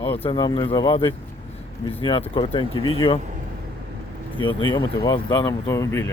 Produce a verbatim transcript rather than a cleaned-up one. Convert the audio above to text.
Але це нам не завадить відзняти коротеньке відео і ознайомити вас з даним автомобілем.